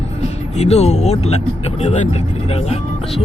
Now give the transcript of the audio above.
இன்னும் ஓட்டலை, அப்படியே தான் நிறுத்திருக்கிறாங்க. ஸோ.